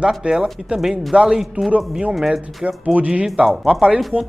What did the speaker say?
Da tela e também da leitura biométrica por digital. O aparelho conta